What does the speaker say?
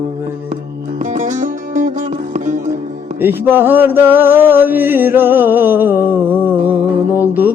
Benim. İlkbaharda viran oldu.